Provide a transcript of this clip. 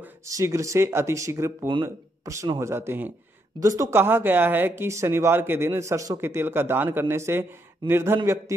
शीघ्र से अतिशीघ्र पूर्ण प्रसन्न हो जाते हैं। दोस्तों, कहा गया है कि शनिवार के दिन सरसों के तेल का दान करने से निर्धन व्यक्ति।